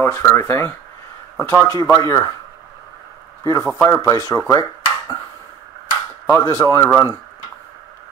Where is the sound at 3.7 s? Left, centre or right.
Left.